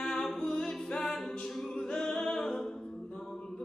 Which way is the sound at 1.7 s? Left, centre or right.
Centre.